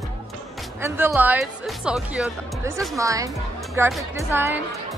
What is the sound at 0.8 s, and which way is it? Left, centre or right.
Speech, centre.